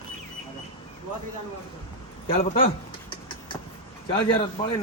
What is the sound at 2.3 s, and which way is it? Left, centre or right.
Speech, left.